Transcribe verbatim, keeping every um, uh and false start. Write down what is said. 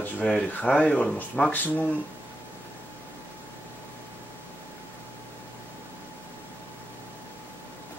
Very high, almost maximum.